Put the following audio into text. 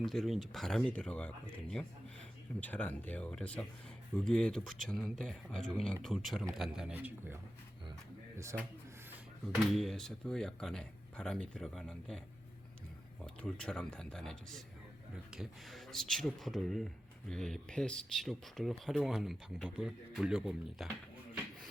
대로 이제 바람이 들어가거든요. 그럼 잘 안 돼요. 그래서 여기에도 붙였는데 아주 그냥 돌처럼 단단해지고요. 그래서 여기에서도 약간의 바람이 들어가는데 뭐 돌처럼 단단해졌어요. 이렇게 스티로폴을, 폐 스티로폴을 활용하는 방법을 올려봅니다.